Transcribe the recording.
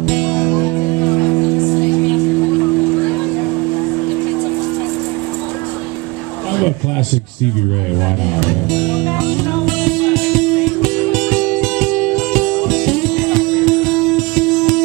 How about classic Stevie Ray? Why not? Right?